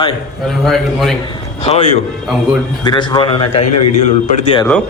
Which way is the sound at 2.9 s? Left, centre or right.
Centre.